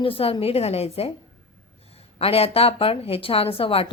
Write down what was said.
नुसार मीठ घालायचं आहे आणि आता आपण हे छान असं वाटून.